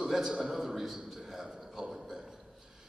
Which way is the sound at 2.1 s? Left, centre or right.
Centre.